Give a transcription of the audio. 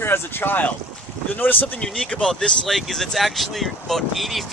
As a child. You'll notice something unique about this lake is it's actually about 80